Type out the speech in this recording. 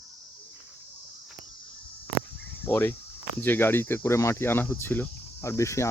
পরে যে গাড়িতে করে মাটি আনা হচ্ছিল আর বেশি।